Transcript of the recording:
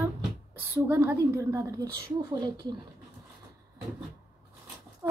السوقان غادي ندير نضاضر ديال الشوف، ولكن.